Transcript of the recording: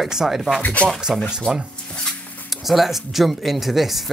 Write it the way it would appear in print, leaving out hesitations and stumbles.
Excited about the box on this one. So let's jump into this.